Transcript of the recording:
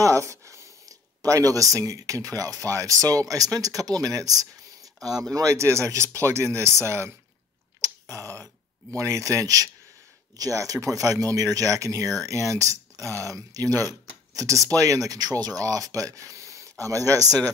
But I know this thing can put out 5. So I spent a couple of minutes, and what I did is I just plugged in this 1/8 inch jack, 3.5 millimeter jack in here, and even though the display and the controls are off, but I got it set up.